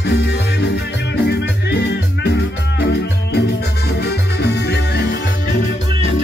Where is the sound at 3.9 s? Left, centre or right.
Left.